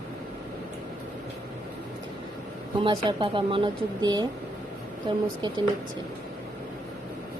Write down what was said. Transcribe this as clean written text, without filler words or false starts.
হুমাশার পাপা মনোযোগ দিয়ে তরমুজ কেটে নিচ্ছে।